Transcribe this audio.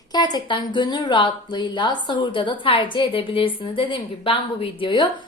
Gerçekten gönül rahatlığıyla sahurda da tercih edebilirsiniz. Dediğim gibi ben bu videoyu